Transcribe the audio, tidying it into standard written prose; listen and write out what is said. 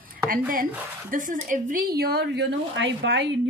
And then this is every year, you know, I buy new.